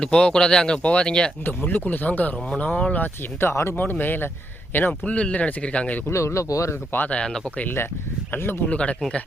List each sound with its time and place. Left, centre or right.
0.0 s speech: centre
1.5 s speech: left
3.4 s speech: left
3.8 s speech: left
6.1 s speech: left
7.1 s speech: centre
8.3 s speech: left
8.7 s speech: centre